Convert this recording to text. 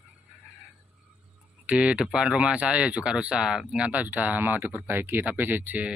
Di depan rumah saya juga rusak, ternyata sudah mau diperbaiki, tapi CJ.